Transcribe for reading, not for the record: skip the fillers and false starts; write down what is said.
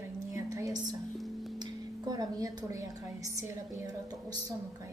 Nia tayasa. Kora mia toria kai sela biara to osoma kai.